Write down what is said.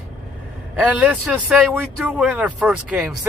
And let's just say we do win our first game.